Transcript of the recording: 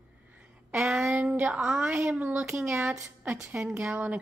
And I am looking at a 10-gallon